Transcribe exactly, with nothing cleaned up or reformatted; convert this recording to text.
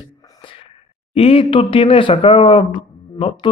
Y tú tienes acá, ¿no? Tú